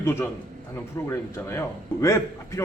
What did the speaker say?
도전하는 프로그램 있잖아요. 왜 하필?